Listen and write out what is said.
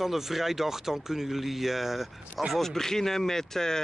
Vrijdag dan kunnen jullie alvast beginnen met